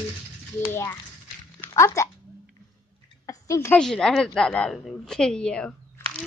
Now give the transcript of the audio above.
Yeah. I think I should edit that out of the video.